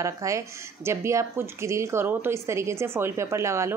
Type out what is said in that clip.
रखा है। जब भी आप कुछ ग्रिल करो तो इस तरीके से फॉइल पेपर लगा लो।